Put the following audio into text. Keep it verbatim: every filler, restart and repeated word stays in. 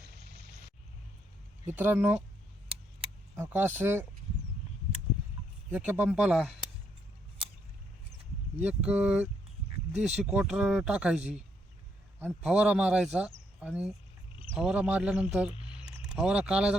मित्रांनो, का असं एका पंपाला एक देशी क्वार्टर टाकायची आणि फवारा मारायचा आणि फवारा मारल्यानंतर फवारा कालायचा.